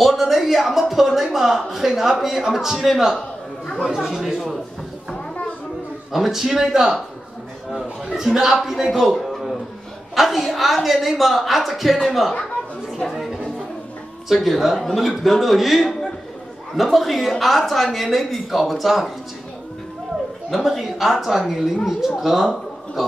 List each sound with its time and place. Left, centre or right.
0.0 s a man's voice: centre
3.2 s a sound: centre
3.8 s a woman's voice: centre
6.1 s a man's voice: centre
12.9 s a sound: centre
14.3 s a woman's voice: centre
20.4 s a woman's voice: centre